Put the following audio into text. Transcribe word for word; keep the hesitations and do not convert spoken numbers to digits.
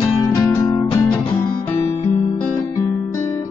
(no speech)